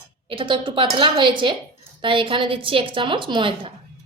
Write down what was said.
এটা তো একটু পাতলা হয়েছে, তাই এখানে দিচ্ছি 1 চামচ ময়দা।